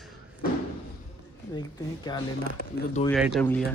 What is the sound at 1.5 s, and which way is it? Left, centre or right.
Speech, centre.